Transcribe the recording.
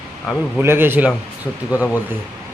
আমি ভুলে গেছিলাম সত্যি কথা বলতে।